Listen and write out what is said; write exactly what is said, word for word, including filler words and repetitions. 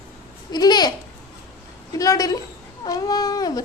ಇಲ್ಲಿ ಇಲ್ಲಿ ನೋಡಿ, ಇಲ್ಲಿ ಅಮ್ಮ.